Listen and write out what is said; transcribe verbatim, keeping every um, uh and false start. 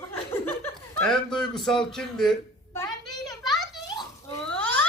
En duygusal kimdir? Ben değilim, ben değilim.